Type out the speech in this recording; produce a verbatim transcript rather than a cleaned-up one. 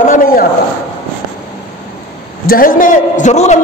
नहीं आता। जहेज़ में ज़रूर।